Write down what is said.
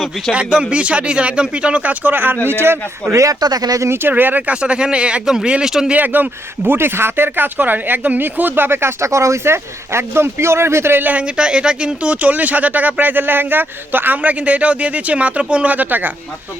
একদম বিছা ডিজাইন, একদম পিটানো কাজ করা। আর নিচের রেয়ারটা দেখেন, এই যে নিচের রেয়ারের কাজটা দেখেন, একদম রিয়েল স্টোন দিয়ে একদম বুটিক হাতের কাজ করা, একদম নিখুঁতভাবে কাজটা করা হয়েছে, একদম পিওরের ভিতরে এই লেহেঙ্গাটা। এটা কিন্তু 40,000 টাকা প্রাইজের লেহেঙ্গা। তো আমরা কিন্তু এটাও দিয়ে দিচ্ছি মাত্র 15,000 টাকা। মাত্র।